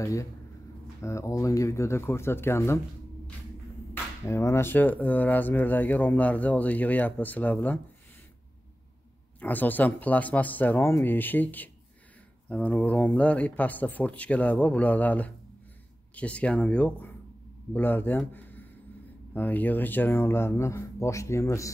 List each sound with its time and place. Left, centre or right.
0.0 s speech: centre
3.9 s speech: centre
9.4 s speech: centre